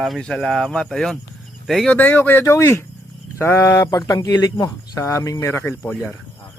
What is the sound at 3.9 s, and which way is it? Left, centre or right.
Speech, left.